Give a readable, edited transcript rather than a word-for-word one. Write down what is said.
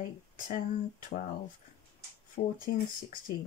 8, 10, 12, 14, 16.